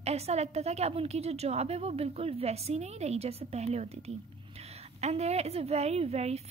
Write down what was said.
ऐसा लगता था कि अब उनकी जो जॉब है वो बिल्कुल वैसी नहीं रही जैसे पहले होती थी। And there is a very very